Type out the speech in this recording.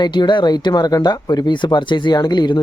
നൈറ്റിയുടെ rate മറക്കണ്ട. ഒരു piece purchase ചെയ്യുകയാണെങ്കിൽ.